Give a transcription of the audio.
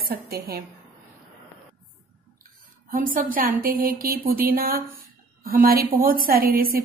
सकते हैं। हम सब जानते हैं कि पुदीना हमारी बहुत सारी रेसिपी।